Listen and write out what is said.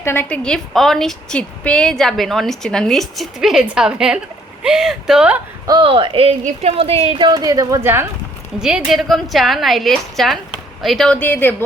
একটা না একটা গিফট অনিশ্চিত পেয়ে যাবেন, অনিশ্চিত না নিশ্চিত পেয়ে যাবেন। তো এই গিফটের মধ্যে এটাও দিয়ে দেবো, যান যে যেরকম চান, আইলেশ চান এটাও দিয়ে দেবো।